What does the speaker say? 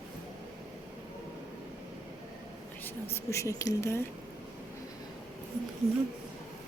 Aşağısı bu şekilde. Bakalım.